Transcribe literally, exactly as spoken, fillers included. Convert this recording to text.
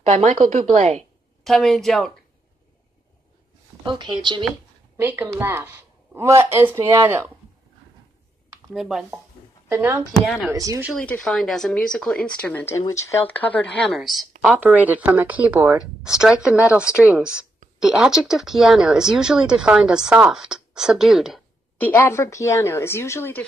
By Michael Bublé. Tell me a joke. Okay, Jimmy, make 'em laugh. What is piano? Good one. The noun piano is usually defined as a musical instrument in which felt-covered hammers, operated from a keyboard, strike the metal strings. The adjective piano is usually defined as soft, subdued. The adverb piano is usually defined.